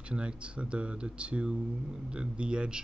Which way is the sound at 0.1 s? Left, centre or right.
Right.